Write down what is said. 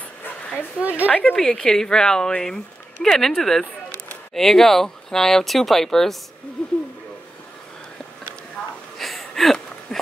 I could be a kitty for Halloween. I'm getting into this. There you go. Now I have two Pipers.